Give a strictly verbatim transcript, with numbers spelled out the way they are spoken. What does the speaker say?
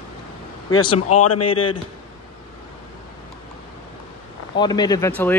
We have some automated, automated ventilation.